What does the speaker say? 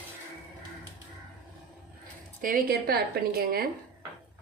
தேவைக்கேற்ப ஆட் பண்ணிக்கோங்க.